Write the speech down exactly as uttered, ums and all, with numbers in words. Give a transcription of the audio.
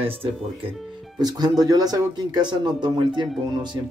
Este, porque pues cuando yo las hago aquí en casa no tomo el tiempo, uno siempre.